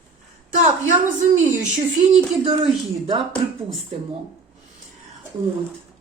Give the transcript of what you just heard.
Так, я розумію, що фініки дорогі, да, припустимо. От.